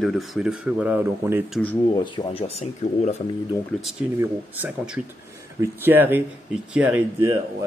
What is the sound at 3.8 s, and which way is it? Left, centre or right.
Speech, centre.